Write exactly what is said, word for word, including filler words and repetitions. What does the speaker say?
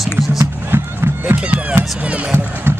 Excuses. They kicked our ass. It wouldn't matter.